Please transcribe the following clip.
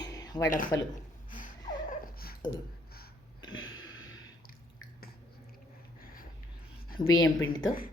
వడప్పలు బియ్యం పిండితో.